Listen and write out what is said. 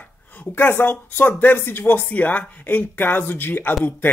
O casal só deve se divorciar em caso de adultério.